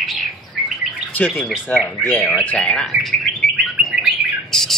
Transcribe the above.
Chưa tìm được sơ hở con kia để nó ché lại.